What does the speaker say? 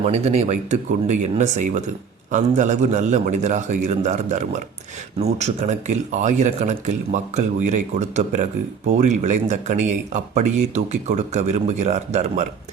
மனிதனை வைத்துக்கொண்டு என்ன செய்வது? அந்த அளவு நல்ல மனிதராக இருந்தார் தர்மர். நூற்று கணக்கில் ஆயிரக்கணக்கில் மக்கள் உயிரை கொடுத்த பிறகு போரில் விளைந்த கனியை அப்படியே தூக்கிக் கொடுக்க விரும்புகிறார் தர்மர்.